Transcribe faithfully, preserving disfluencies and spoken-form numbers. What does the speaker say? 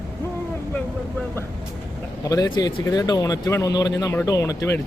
അപ്പോൾ അതേ ചേച്ചിക്ക് ഡോണറ്റ് വേണമെന്ന് പറഞ്ഞ് നമ്മൾ ഡോണറ്റ് മേടിച്ചു.